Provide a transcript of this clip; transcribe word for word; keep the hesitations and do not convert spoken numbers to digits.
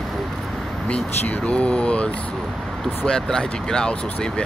Mentiroso. Tu foi atrás de grau, seu sem vergonha.